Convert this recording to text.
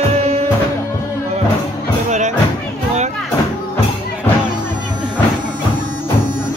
Tuyệt vời đấy.